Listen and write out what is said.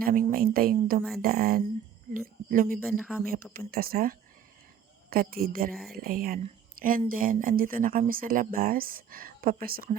Naming maintay yung dumadaan, lumiban na kami papunta sa cathedral. Ayan. And then, andito na kami sa labas. Papasok na.